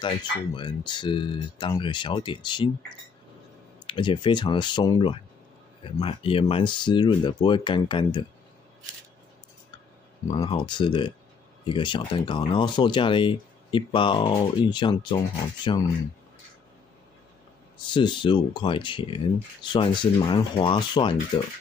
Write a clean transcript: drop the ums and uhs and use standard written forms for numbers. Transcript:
带出门吃，当个小点心，而且非常的松软，也蛮湿润的，不会干干的，蛮好吃的一个小蛋糕。然后售价呢，一包印象中好像45块钱，算是蛮划算的。